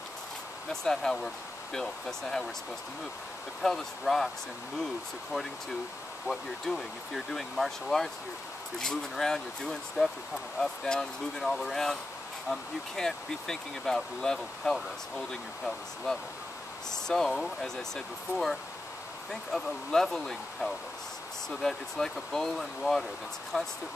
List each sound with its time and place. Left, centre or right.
0.8 s speech: centre
3.6 s speech: centre
6.2 s speech: centre
16.9 s speech: centre
23.5 s speech: centre